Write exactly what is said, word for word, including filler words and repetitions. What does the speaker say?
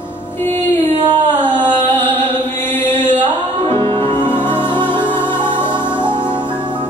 E a vida.